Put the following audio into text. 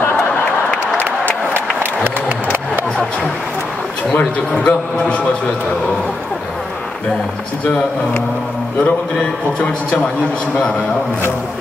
네, 그래서 참 정말 이제 건강 조심하셔야 돼요. 네, 진짜 여러분들이 걱정을 진짜 많이 해주신 건 알아요. 그래서.